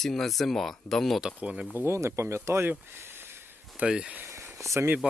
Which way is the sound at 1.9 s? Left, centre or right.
Right.